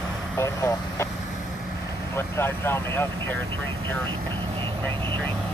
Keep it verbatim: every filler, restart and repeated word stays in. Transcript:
One call. Westside Family Healthcare, three zero six East Main Street.